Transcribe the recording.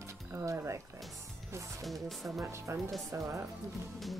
Oh, I like this. This is going to be so much fun to sew up.